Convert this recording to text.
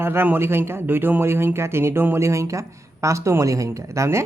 এটা মৌলিক সংখ্যা, দুইটো মৌলিক সংখ্যা, তিনিটো মৌলিক সংখ্যা, পাঁচটো মৌলিক সংখ্যা। তাৰমানে।